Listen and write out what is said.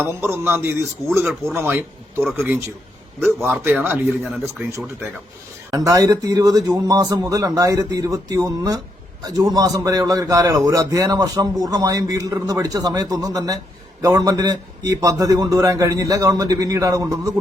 November 1-ാം തീയതി സ്കൂളുകൾ പൂർണ്ണമായും തുറക്കുകയും ചെയ്തു. ഇത് വാർത്തയാണ്, അല്ലെങ്കിൽ ഞാൻ എന്റെ സ്ക്രീൻഷോട്ട് ഇട്ടേക്കാം. 2020 ജൂൺ മാസം മുതൽ 2021 ജൂൺ മാസം വരെയുള്ള ഒരു കാലയളവ്, ഒരു അധ്യയന വർഷം പൂർണ്ണമായും വീട്ടിലിരുന്ന് പഠിച്ച സമയത്തൊന്നും തന്നെ ഗവൺമെന്റിന് ഈ പദ്ധതി കൊണ്ടുവരാൻ കഴിഞ്ഞില്ല. ഗവൺമെന്റ് പിന്നീടാണ് കൊണ്ടുവന്നത്.